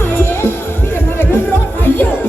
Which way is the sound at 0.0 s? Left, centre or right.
Left.